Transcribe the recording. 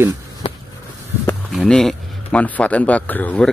Ini manfaatkan Pak grower.